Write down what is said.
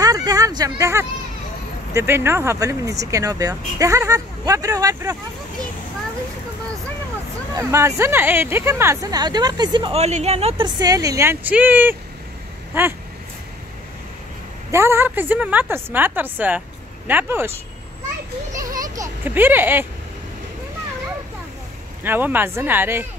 هر ده هر جم ده هر. دبي نو هفلي من نزيك نو بيو. ده هر هر وبرو وبرو. مازنة إيه ليك مازنة ده ورقة زي ما قول ليليان نو ترسي ليليان چي. ها. ده هر هر قزيمة ما ترس ما ترس. نابوش. كبيرة إيه. هو مازنة عليه.